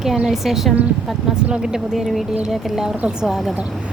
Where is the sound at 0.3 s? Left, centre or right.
Centre.